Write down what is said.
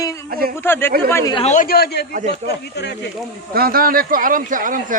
কোথাও দেখতে পাইনি। হ্যাঁ, ওই যে ভিতরে আছে। দাঁড়ান, দাঁড়ান, একটু আরামসে আরামসে।